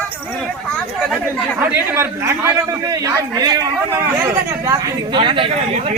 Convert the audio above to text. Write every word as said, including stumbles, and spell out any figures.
ఏంటి మరి black mail అంటుంది? ఏమో మేము అనుకున్నామా?